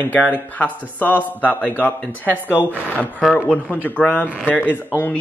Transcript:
And garlic pasta sauce that I got in Tesco, and per 100 grams there is only